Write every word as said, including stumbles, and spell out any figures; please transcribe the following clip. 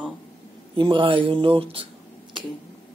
עם רעיונות. כן.